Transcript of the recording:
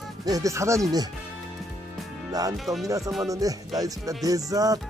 ね、で、さらにね、なんと皆様のね、大好きなデザー